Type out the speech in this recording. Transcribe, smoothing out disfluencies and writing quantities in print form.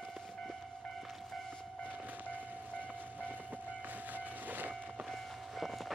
(no speech)